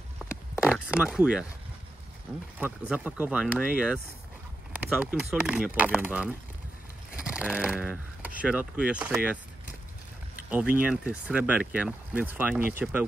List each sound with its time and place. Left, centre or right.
0.7 s speech: centre
2.9 s speech: centre
7.2 s a sound: centre
8.4 s speech: centre
10.5 s speech: centre